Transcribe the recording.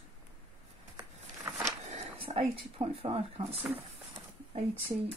So 80.5, can't see. 80.